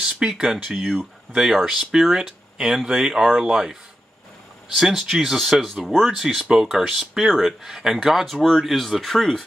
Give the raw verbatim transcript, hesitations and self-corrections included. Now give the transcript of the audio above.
Speak unto you, they are spirit and they are life. Since Jesus says the words he spoke are spirit and God's word is the truth,